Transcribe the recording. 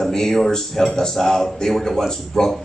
The mayors helped us out. They were the ones who brought